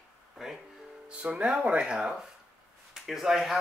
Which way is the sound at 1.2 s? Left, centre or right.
Right.